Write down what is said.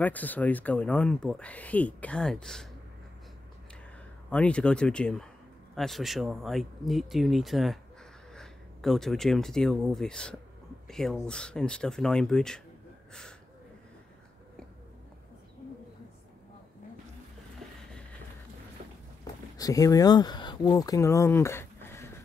Exercise going on, but hey, cads, I need to go to the gym, that's for sure. I do need to go to the gym to deal with all these hills and stuff in Ironbridge. So here we are, walking along.